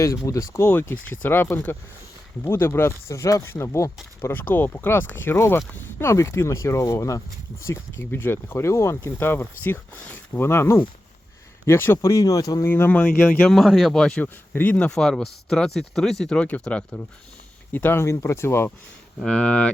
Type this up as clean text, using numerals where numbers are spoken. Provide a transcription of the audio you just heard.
Десь буде скол якийсь чи царапинка, буде братися ржавчина, бо порошкова покраска херова, ну, об'єктивно херова, вона всіх таких бюджетних. Оріон, Кентавр, всіх вона, ну, якщо порівнювати, вони на мене Ямар я бачив, рідна фарба, з 30 років трактору. І там він працював.